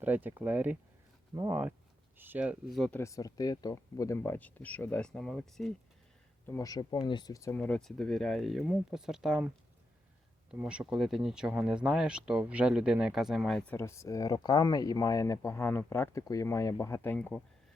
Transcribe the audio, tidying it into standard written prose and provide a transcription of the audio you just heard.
Третє Клері. Ну а ще зо три сорти, то будемо бачити, що дасть нам Олексій. Тому що повністю в цьому році довіряю йому по сортам. Тому що коли ти нічого не знаєш, то вже людина, яка займається роками і має непогану практику, і має багатенько.